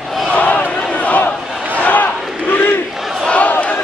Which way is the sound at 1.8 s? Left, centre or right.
Left.